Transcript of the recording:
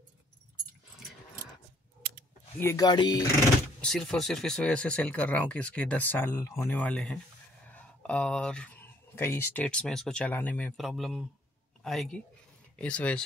ये गाड़ी सिर्फ़ और सिर्फ इस वजह से सेल कर रहा हूँ कि इसके 10 साल होने वाले हैं और कई स्टेट्स में इसको चलाने में प्रॉब्लम आएगी, इस वजह से।